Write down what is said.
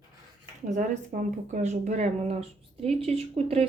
Зараз вам покажу. Беремо нашу стрічечку 3.